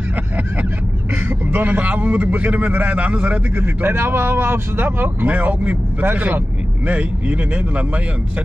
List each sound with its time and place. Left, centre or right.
1.1 s a man's voice: right